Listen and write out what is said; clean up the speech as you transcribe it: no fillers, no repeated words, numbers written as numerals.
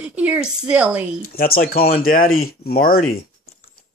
You're silly. That's like calling Daddy Marty.